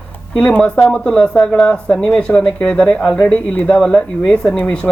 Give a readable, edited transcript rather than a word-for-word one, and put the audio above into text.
ಇಲ್ಲಿ ಮಸ ಮತ್ತು ಲಸಗಳ ಸನ್ನಿವೇಶಗಳನ್ನು ಕೇಳಿದ್ದಾರೆ. ಆಲ್ರೆಡಿ ಇಲ್ಲಿ ಇದಾವಲ್ಲ, ಇವೇ ಸನ್ನಿವೇಶಗಳನ್ನು.